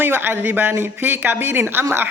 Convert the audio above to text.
ইউআযযিবানি ফি কাবীরিন আম।